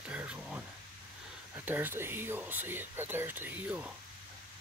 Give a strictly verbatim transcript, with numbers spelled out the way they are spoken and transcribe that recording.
There's one. Right there's the hill. See it? Right there's the hill.